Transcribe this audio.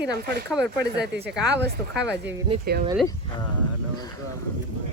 આમ થોડી ખબર પડી જતી છે કે આ વસ્તુ ખાવા જેવી નથી હવે લે. હા, અને હવે જો આપણે.